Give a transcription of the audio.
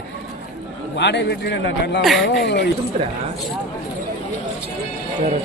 వాడే పెట్టాడు నాకు అట్లా.